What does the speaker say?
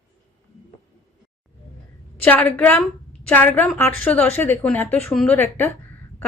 4 গ্রাম, 4 গ্রাম 810-এ দেখুন এত সুন্দর একটা।